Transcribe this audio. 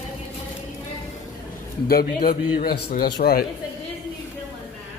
WWE wrestler, that's right. It's a Disney villain mask.